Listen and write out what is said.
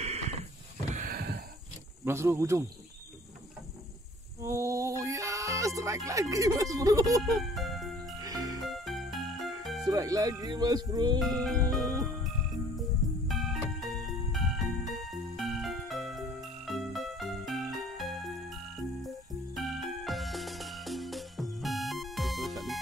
Mas Bro, ujung. Oh ya, strike lagi Mas Bro. Strike lagi Mas Bro.